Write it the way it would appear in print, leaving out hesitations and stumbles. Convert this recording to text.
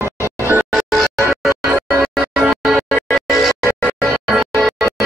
(no speech)